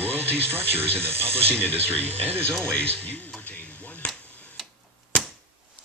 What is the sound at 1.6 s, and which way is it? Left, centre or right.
Speech, right.